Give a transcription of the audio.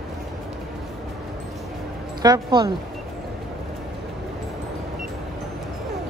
Careful.